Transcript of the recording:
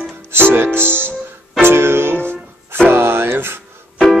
6, 2, 5,